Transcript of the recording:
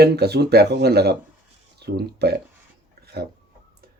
นกับ08ของเพิ่นแหละครับ08ครับ